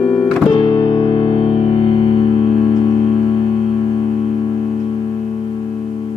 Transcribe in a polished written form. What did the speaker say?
(no speech)